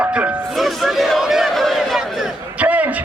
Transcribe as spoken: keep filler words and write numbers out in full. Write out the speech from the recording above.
Suçlu diye onu yakalayacaktır. Genç.